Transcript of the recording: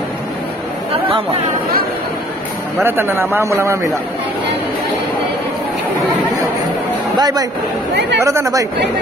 ಮಾಮ ಭರತಣ್ಣ ಮಾಮೂಲ ಮಾಮಿಲ. ಬಾಯ್ ಬಾಯ್ ಭರತಣ್ಣ ಬಾಯ್.